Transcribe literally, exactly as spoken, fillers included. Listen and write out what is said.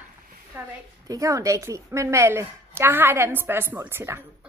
Det kan hun da ikke lide. Men Malle, jeg har et andet spørgsmål til dig.